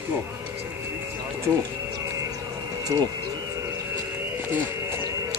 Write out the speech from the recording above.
Two. Two. Two. Two.